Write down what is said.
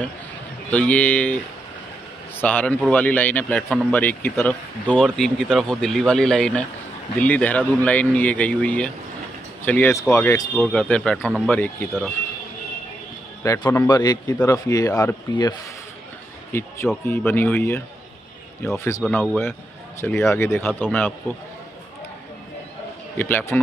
तो ये सहारनपुर वाली लाइन है प्लेटफॉर्म नंबर 1 की तरफ, 2 और 3 की तरफ वो दिल्ली वाली लाइन है, दिल्ली देहरादून लाइन ये गई हुई है। चलिए इसको आगे एक्सप्लोर करते हैं प्लेटफॉर्म नंबर 1 की तरफ। प्लेटफॉर्म नंबर 1 की तरफ ये RPF की चौकी बनी हुई है, ये ऑफिस बना हुआ है। चलिए आगे दिखाता हूँ मैं आपको। ये प्लेटफॉर्म।